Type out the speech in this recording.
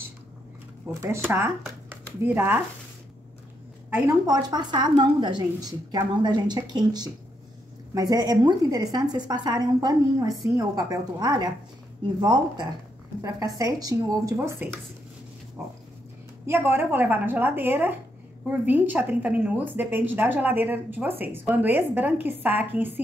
Vou fechar, virar. Aí não pode passar a mão da gente, porque a mão da gente é quente. Mas é muito interessante vocês passarem um paninho assim, ou papel toalha, em volta, pra ficar certinho o ovo de vocês. Ó. E agora eu vou levar na geladeira por 20 a 30 minutos, depende da geladeira de vocês. Quando esbranquiçar aqui em cima,